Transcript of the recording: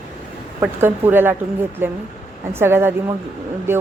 पटकन पुऱ्या लाटून घेतल्या मी आणि सगळ्यात आधी मग देव.